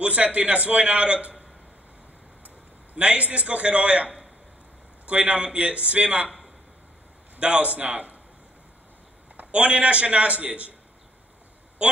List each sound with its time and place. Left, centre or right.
0.0 s a man's voice: right
2.4 s a sound: right
3.3 s a man's voice: right
7.3 s a man's voice: right
9.4 s a man's voice: right
11.8 s a man's voice: right